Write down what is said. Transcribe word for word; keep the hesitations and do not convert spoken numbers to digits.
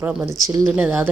அந்த சில்லுன்னு ஏதாவது.